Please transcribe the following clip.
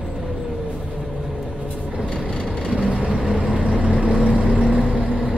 (no speech)